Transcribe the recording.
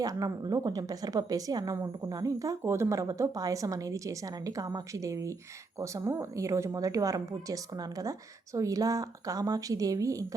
అన్నంలో కొంచెం పెసరపప్పు వేసి అన్నం వండుకున్నాను. ఇంకా గోధుమ రవ్వతో పాయసం అనేది చేశానండి కామాక్షి దేవి కోసము. ఈరోజు మొదటి వారం పూజ చేసుకున్నాను కదా. సో ఇలా కామాక్షి దేవి ఇంకా.